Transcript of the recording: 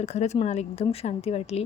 तर खरंच मनाला एकदम शांती वाटली.